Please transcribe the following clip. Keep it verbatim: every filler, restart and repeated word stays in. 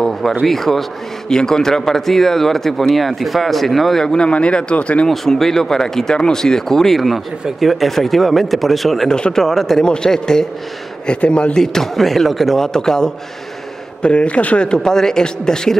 Barbijos, y en contrapartida Duarte ponía antifaces, ¿no? De alguna manera todos tenemos un velo para quitarnos y descubrirnos. Efectiv- efectivamente, por eso nosotros ahora tenemos este, este maldito velo que nos ha tocado, pero en el caso de tu padre es decir